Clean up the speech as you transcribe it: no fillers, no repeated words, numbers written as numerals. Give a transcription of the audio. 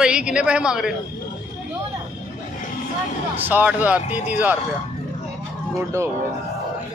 भाई, कितने पैसे मांग रहे? 60,000, 30-30 हज़ार रुपया। गुड हो गया जी।